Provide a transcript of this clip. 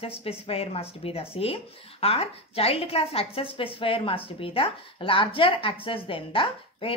Specifier must be the same, or child class access specifier must be the larger access than the parent.